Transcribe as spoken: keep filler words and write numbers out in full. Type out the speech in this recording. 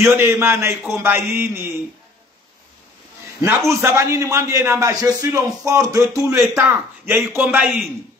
Iyo de maana ikomba yini. Nabuza banini mwambie namba je suis l'homme fort de tout le temps ya ikomba yini.